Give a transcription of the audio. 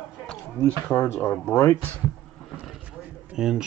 These cards are bright and